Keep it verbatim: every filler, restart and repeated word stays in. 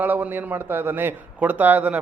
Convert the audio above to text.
ಏನು ಮಾಡ್ತಾ ಇದ್ದಾನೆ? ಕೊಡ್ತಾ ಇದ್ದಾನೆ.